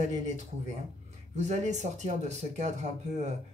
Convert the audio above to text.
Allez les trouver, hein. Vous allez sortir de ce cadre un peu.